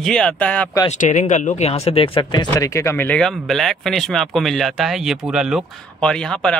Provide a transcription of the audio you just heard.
ये आता है आपका स्टीयरिंग का लुक, यहाँ से देख सकते हैं इस तरीके का मिलेगा, ब्लैक फिनिश में आपको मिल जाता है ये पूरा लुक। और यहाँ पर।